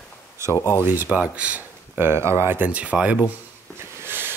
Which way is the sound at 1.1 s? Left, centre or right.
Centre.